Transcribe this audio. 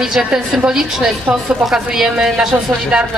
Że w ten symboliczny sposób pokazujemy naszą solidarność.